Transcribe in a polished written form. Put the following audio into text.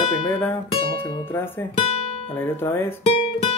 La primera, pisamos segundo traste, al aire otra vez.